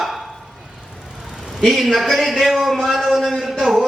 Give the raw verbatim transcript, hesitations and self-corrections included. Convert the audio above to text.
ಈ ನಕಲಿ ದೇವ ಮಾನವನ ವಿರುದ್ಧ.